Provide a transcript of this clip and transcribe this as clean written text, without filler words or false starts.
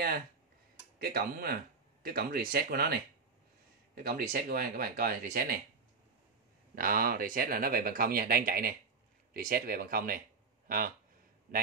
Cái cổng reset của nó này, cái cổng reset của các bạn coi reset này. Đó, reset là nó về bằng không nha, đang chạy nè, reset về bằng không này. À, đang.